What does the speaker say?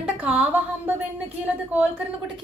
කාව හම්බ වෙන්න කියලාද කෝල් කරනකොට?